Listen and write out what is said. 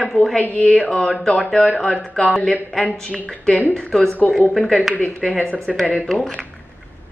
वो है ये डॉटर अर्थ का lip and cheek tint. तो इसको ओपन करके देखते हैं सबसे पहले तो।